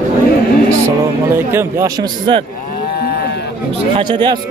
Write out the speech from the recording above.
Assalomu alaykum. Yaxshimisizlar? Qancha deyapsiz?